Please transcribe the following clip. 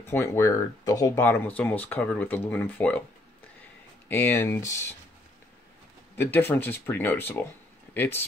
Point where the whole bottom was almost covered with aluminum foil. And the difference is pretty noticeable. It's